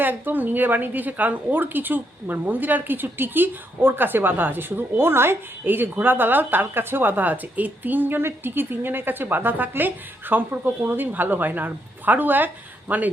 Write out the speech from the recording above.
একদম নিংড়ে বানিয়ে দিয়েছে, কারণ ওর কিছু মানে মন্দিরার কিছু টিকি ওর কাছে বাঁধা আছে। শুধু ও নয়, এই যে ঘোড়া দালাল তার কাছেও বাঁধা আছে। এই তিনজনের টিকি তিনজনের কাছে বাঁধা থাকলে সম্পর্ক কোনোদিন ভালো হয় না। আর ফারু এক মানে।